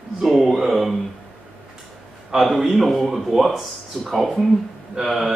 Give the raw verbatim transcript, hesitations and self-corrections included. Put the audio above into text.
So ähm, Arduino-Boards zu kaufen. Äh,